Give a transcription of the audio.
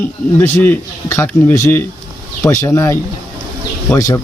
বেশি খাটনি বেশি, পয়সা নাই, পয়সা।